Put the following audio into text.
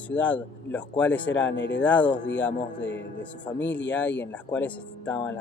Ciudad, los cuales eran heredados, digamos, de su familia y en las cuales estaban.